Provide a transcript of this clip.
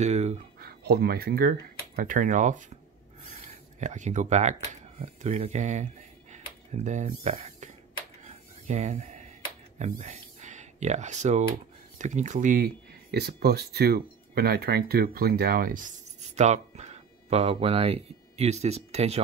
To hold my finger, I turn it off. Yeah, I can go back, do it again, and then back again, and back. Yeah, so technically it's supposed to, when I trying to pulling down, it's stuck, but when I use this potential.